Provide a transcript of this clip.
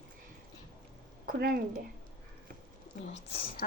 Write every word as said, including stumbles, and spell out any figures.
Kuromi'di. Evet.